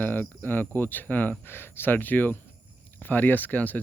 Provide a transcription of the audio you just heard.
Coach Sergio ফারিয়াসকে আনছে।